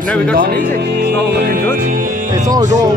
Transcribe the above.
Now we got the music. It's all looking good. It's all going.